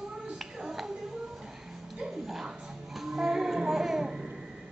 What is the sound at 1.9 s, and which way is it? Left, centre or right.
Music, centre.